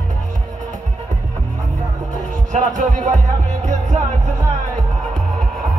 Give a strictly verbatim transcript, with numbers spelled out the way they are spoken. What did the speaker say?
Shout out to everybody having a good time tonight.